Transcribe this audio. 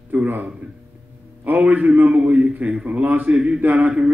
Turabin. Always remember where you came from. Allah said, if you doubt I can